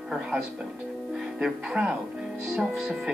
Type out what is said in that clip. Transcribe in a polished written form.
Her husband. They're proud, self-sufficient.